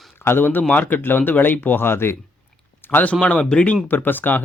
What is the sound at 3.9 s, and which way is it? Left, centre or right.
Speech, left.